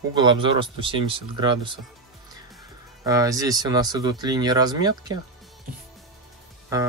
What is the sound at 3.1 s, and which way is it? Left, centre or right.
Speech, centre.